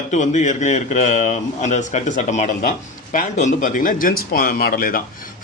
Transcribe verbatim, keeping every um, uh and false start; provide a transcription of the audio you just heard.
Shirt வந்து ஏற்கனவே இருக்கிற அந்த ஸ்கர்ட்டு சட்டை மாடல் தான். பேண்ட் வந்து பார்த்தீங்கன்னா ஜென்ஸ் மாடலே தான்.